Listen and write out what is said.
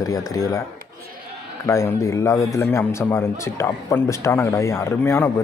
சரியாக தெரியலை. கிடாய் வந்து எல்லா விதத்துலையுமே அம்சமாக இருந்துச்சு. டாப் அண்ட் பெஸ்ட்டான கிடாய், அருமையான.